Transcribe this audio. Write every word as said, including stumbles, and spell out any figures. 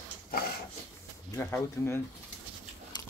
لا حاولت المن.